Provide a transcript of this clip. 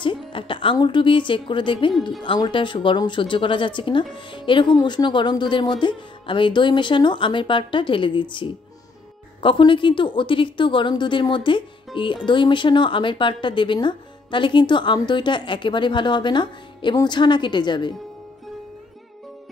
একটা আঙুল ডুবিয়ে চেক করে দেখবেন আঙুলটা গরম সহ্য করা যাচ্ছে কিনা। এরকম উষ্ণ গরম দুধের মধ্যে আমি দই মেশানো আমের পাল্পটা ঢেলে দিচ্ছি। কখনো কিন্তু অতিরিক্ত গরম দুধের মধ্যে এই দই মেশানো আমের পাল্পটা দেবেন না, তাহলে কিন্তু আম দইটা একেবারে ভালো হবে না এবং ছানা কেটে যাবে।